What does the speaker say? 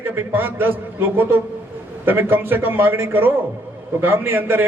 કે ભાઈ 5-10 લોકો તો તમે કમસે કમ માગણી કરો તો ગામની અંદર.